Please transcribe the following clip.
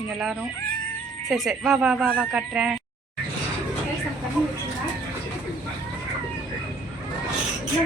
எல்லாரும். சரி சரி, வா வா வா வா, காட்டுறேன். தண்ணி வச்சுக்கலாம்.